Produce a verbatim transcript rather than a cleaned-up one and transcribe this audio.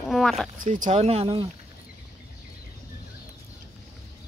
មាត់ ស៊ីច្រើនណាស់ហ្នឹង។